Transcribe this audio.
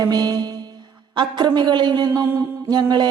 അക്രമികളിൽ നിന്നും ഞങ്ങളെ.